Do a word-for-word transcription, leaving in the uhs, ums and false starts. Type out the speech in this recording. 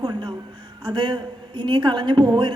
ഉണ്ടാവും. അത് ഇനി കളഞ്ഞു പോകരുത്.